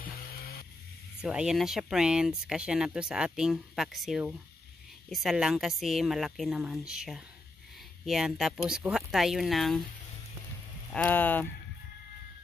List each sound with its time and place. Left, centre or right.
0.0 s music: left
1.2 s speech: centre
10.9 s speech: centre